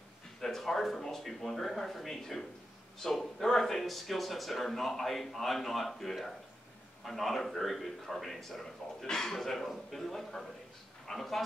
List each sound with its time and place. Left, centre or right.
0.4 s speech: centre